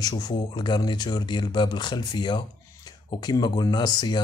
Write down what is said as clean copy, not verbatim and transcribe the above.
نشوفوا ال garniture ديال الباب الخلفية، وكما قلنا السيارة.